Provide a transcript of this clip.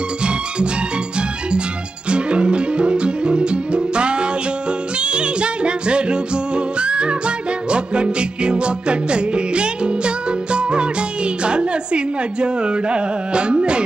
పాలు మీగడ పెరుగు ఆవడ ఒకటికి ఒకటై రెండు తోడై కలసిన జోడ.